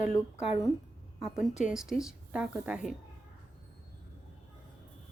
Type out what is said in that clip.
Loop काढून आपण chain stitch टाकत आहे.